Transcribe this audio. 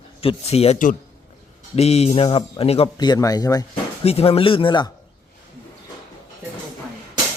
จุดเสียจุดดีนะครับ อันนี้ก็เปลี่ยนใหม่ใช่ไหมเฮ้ยทำไมมันลื่นเนี่ยล่ะ เซ็ตระบบใหม่